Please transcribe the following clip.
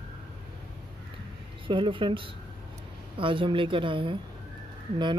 So hello friends, आज हम लेकर आए हैं नैनो।